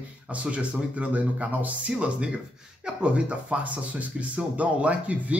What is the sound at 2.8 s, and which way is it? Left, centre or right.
A man's voice, right.